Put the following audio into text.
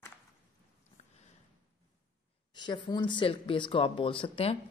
Chiffon silk भी इसको आप बोल सकते हैं।